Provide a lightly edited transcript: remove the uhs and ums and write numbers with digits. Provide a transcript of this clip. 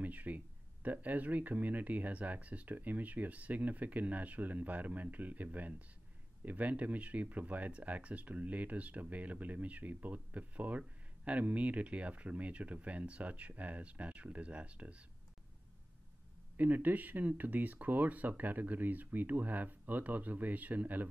Imagery. The Esri community has access to imagery of significant natural environmental events. Event imagery provides access to latest available imagery both before and immediately after major events such as natural disasters. In addition to these core subcategories, we do have Earth observation,